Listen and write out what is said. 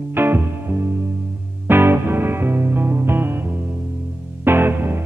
(no speech)